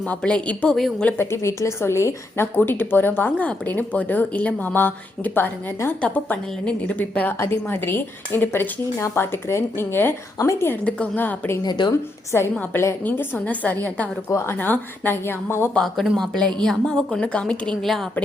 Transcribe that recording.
மாப்பிள்ளை, இப்போவே உங்களை பற்றி வீட்டில் சொல்லி நான் கூட்டிகிட்டு போகிறேன் வாங்க அப்படின்னு போதும். இல்லை மாமா, இங்கே பாருங்கள், நான் தப்பு பண்ணலைன்னு நிரூபிப்பேன். அதே மாதிரி இந்த பிரச்சனையை நான் பார்த்துக்கிறேன், நீங்கள் அமைதியாக இருந்துக்கோங்க அப்படின்னதும், சரி மாப்பிள்ளை, நீங்கள் சொன்னால் சரியாக தான் இருக்கும். ஆனால் நான் என் அம்மாவை பார்க்கணும் மாப்பிள்ளை, என் அம்மாவை கொண்டு காமிக்கிறீங்களா? அப்படி.